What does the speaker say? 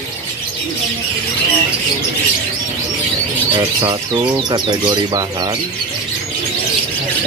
F1 kategori bahan.